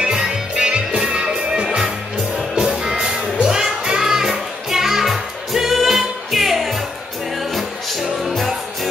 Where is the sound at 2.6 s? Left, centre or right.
Centre.